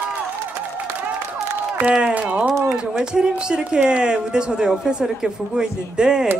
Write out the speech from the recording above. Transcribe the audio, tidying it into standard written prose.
네, 정말 채림 씨 이렇게 무대 저도 옆에서 이렇게 보고 있는데.